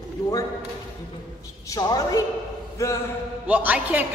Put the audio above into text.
You're Charlie? The... Well, I can't.